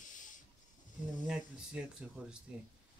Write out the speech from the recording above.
Είναι μια εκκλησία ξεχωριστή.